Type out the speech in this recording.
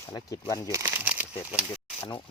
ภารกิจวันหยุดนะครับเกษตรวันหยุดอนุ